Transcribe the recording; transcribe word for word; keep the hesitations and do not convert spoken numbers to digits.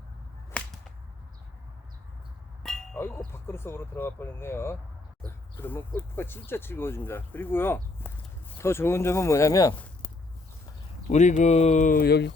아이고, 밥그릇 속으로 들어가 버렸네요. 그러면 골프가 진짜 즐거워집니다. 그리고요, 더 좋은 점은 뭐냐면 우리 그 여기.